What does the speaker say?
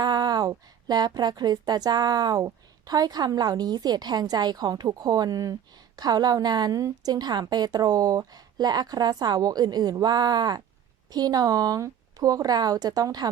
จ้า และพระคริสตเจ้า ถ้อยคำเหล่านี้เสียดแทงใจของทุกคน เขาเหล่านั้นจึงถามเปโตรและอัครสาวกอื่นๆว่า พี่น้อง พวกเราจะต้องทำ